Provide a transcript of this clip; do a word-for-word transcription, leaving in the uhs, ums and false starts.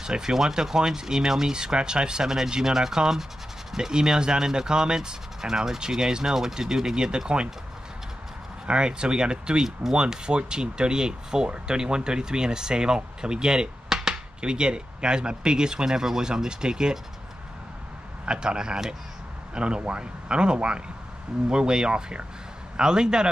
So if you want the coins, email me scratch life seven at gmail dot com. The email's down in the comments, and I'll let you guys know what to do to get the coin. All right, so we got a three, one, fourteen, thirty-eight, four, thirty-one, thirty-three, and a save on. Can we get it? Can we get it? Guys, my biggest win ever was on this ticket. I thought I had it. I don't know why. I don't know why. We're way off here. I'll link that up.